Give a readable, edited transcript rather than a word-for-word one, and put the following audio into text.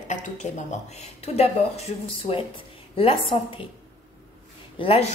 À toutes les mamans. Tout d'abord, je vous souhaite la santé, la